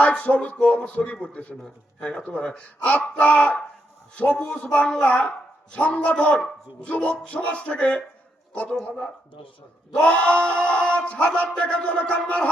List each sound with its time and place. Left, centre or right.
0.0 s speech: left
9.9 s speech: left